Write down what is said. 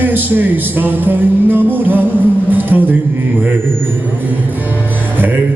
Sei stata innamorata di me. E